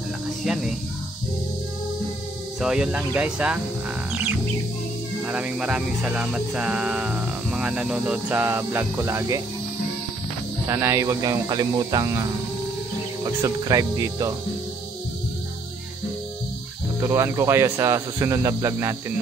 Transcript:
Lakas yan eh. So yun lang guys ha. Maraming maraming salamat sa mga nanonood sa vlog ko lagi. Sana ay huwag niyong kalimutang mag-subscribe dito. Tuturuan ko kayo sa susunod na vlog natin.